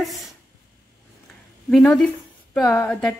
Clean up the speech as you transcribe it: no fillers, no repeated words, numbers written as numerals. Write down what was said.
We know that.